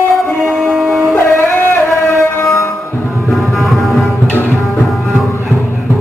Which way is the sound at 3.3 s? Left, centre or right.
Centre.